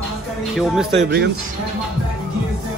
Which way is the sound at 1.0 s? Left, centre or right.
Right.